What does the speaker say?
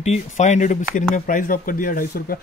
500 rupees के range में price drop कर दिया 250 रुपया।